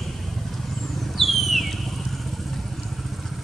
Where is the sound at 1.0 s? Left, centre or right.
Centre.